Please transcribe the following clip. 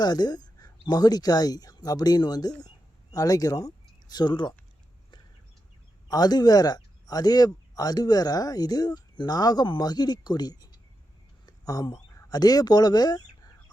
அது மகுடிக்காய் அப்படின்னு வந்து அழைக்கிறோம், சொல்கிறோம். அது வேற, அது வேற, இது நாக மகிடி கொடி. ஆமாம், அதே போலவே.